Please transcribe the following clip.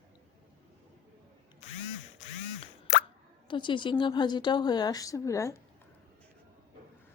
তো চিচিঙ্গা ভাজিটাও হয়ে আসছে প্রায়।